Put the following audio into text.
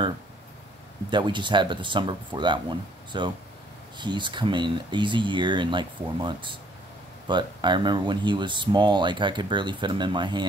That we just had, but the summer before that one. So he's a year and like 4 months. But I remember when he was small, like I could barely fit him in my hand.